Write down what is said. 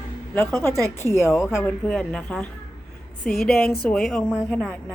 แล้วเขาก็จะเขียวค่ะเพื่อนๆนะคะ สีแดงสวยออกมาขนาดไหน